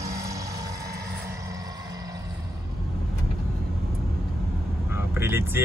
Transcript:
Прилетели.